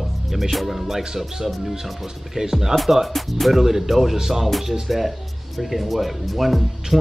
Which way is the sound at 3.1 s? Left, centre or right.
Centre.